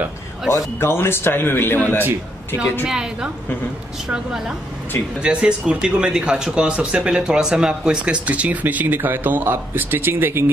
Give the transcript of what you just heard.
और gown style में मिलने वाला है। जी। ठीक है, में आएगा श्रग वाला। जी, जैसे इस कुर्ती को मैं दिखा चुका हूँ, सबसे पहले थोड़ा सा मैं आपको इसका स्टिचिंग फिनिशिंग दिखाता हूँ। आप स्टिचिंग देखेंगे।